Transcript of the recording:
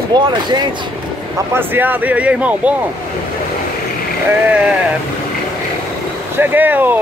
Bora, gente. Rapaziada, e aí, irmão? Bom? Cheguei,